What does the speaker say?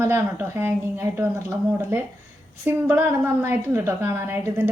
കേട്ടോ, ഹാങ്ങിങ് ആയിട്ട് വന്നിട്ടുള്ള മോഡല്. സിമ്പിളാണ്, നന്നായിട്ടുണ്ട് കേട്ടോ കാണാനായിട്ട്. ഇതിന്റെ.